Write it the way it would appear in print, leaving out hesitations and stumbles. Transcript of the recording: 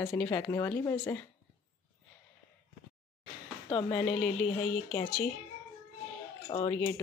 ऐसे नहीं फेंकने वाली मैं इसे। तो अब मैंने ले ली है ये कैंची और ये।